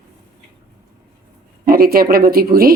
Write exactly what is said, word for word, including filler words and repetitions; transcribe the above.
આ રીતે આપણે બધી પૂરી.